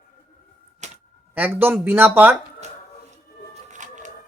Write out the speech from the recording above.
একদম বিনা পাড়।